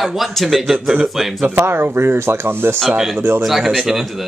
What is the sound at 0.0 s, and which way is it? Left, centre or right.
Speech, centre.